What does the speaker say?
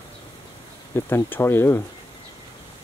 Yog tag nrho li lawm.